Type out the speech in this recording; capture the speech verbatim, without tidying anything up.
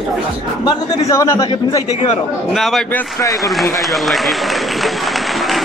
তোমার যদি রিজার্ভ না থাকে তুমি যাইতে কি পারো? না ভাই, বেস্ট ট্রাই করবো খাইবার লাগে।